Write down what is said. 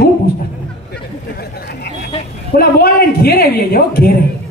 હું પૂછતા ઓલા બોલ લઈને ઘેરે આવી જાઓ ઘેરે.